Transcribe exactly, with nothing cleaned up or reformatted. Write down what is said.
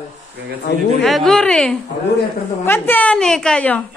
Auguri. Auguri. Auguri per domani. Quanti anni, Caio?